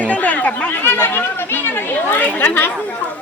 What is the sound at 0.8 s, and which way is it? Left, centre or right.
Speech, left.